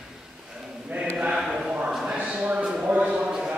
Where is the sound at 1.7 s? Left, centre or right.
Right.